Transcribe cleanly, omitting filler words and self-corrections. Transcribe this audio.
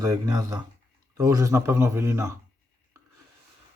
Gniazda. To już jest na pewno wylina.